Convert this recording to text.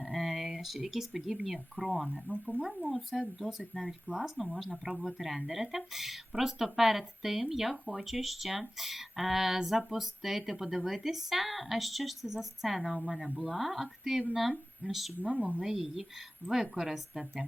ще якісь подібні крони. Ну, по-моєму, це досить навіть класно, можна пробувати рендерити. Просто перед тим я хочу ще запустити, подивитися, а що ж це за сцена у мене була активна, щоб ми могли її використати.